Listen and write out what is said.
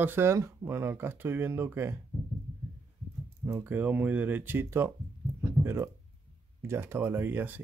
Hacer, bueno, acá estoy viendo que no quedó muy derechito, pero ya estaba la guía así.